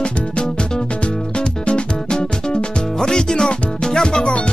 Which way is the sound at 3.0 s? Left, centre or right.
Left.